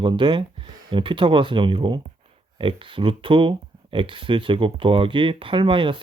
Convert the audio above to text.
건데 얘는 피타고라스 정리로 x 루트 x 제곱 더하기 8 마이너스.